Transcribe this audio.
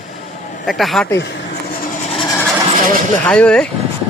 একটা হাটে, আমার সামনে হাইওয়ে।